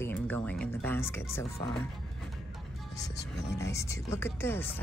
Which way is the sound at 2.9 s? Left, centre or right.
Centre.